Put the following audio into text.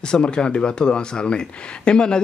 Isla markaana dhibaatada aan sahlanayn. Ima.